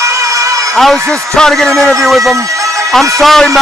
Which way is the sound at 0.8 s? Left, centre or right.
Centre.